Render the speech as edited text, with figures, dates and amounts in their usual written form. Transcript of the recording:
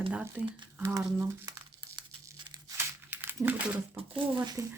Виглядати гарно. Не буду розпаковувати.